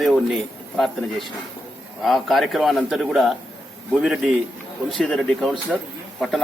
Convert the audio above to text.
దేవుణ్ణి ప్రార్థన చేసినాం. ఆ కార్యక్రమాన్ని అంతటి కూడా భూమిరెడ్డి వంశీధర్ రెడ్డి కౌన్సిలర్, పట్టణ